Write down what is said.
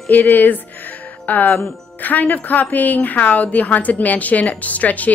It is kind of copying how the Haunted Mansion stretchy